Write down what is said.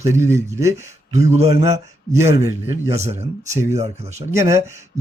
Ile ilgili duygularına yer verilir yazarın sevgili arkadaşlar. Gene.